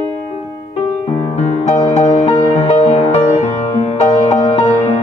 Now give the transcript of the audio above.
(no speech)